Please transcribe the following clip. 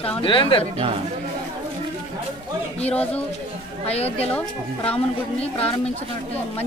ఈరోజు అయోధ్యలో రాముని గుడిని ప్రారంభించినట్టు.